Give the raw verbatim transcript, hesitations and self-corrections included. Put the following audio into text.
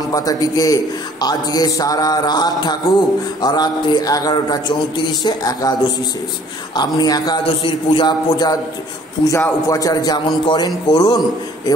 পাতাটিকে আজকে সারা রাত থাকুক, রাত্রি এগারোটা চৌত্রিশে একাদশী শেষ। আপনি একাদশীর পূজা পূজা পূজা উপাচার যেমন করেন করুন।